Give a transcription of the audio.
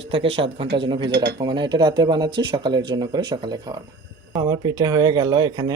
থেকে 7 ঘন্টার জন্য ভিজে রাখবো। মানে এটা রাতে বানাচ্ছি, সকালের জন্য করে সকালে খাওয়ার। আমার পিঠে হয়ে গেল এখানে।